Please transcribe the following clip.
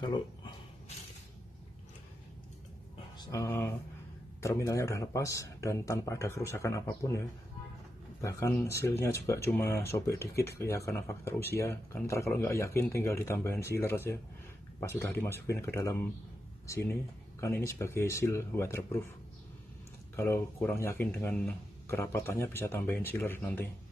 Kalau terminalnya udah lepas dan tanpa ada kerusakan apapun ya, bahkan sealnya juga cuma sobek dikit ya karena faktor usia kan. Ntar kalau nggak yakin tinggal ditambahin sealer aja pas sudah dimasukin ke dalam sini kan, ini sebagai seal waterproof. Kalau kurang yakin dengan kerapatannya bisa tambahin sealer nanti.